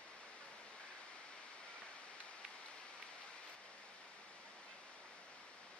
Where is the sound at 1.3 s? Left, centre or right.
Left.